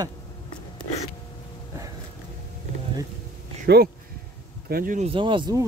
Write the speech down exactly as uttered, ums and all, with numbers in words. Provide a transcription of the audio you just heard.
Show! Candiruzão azul.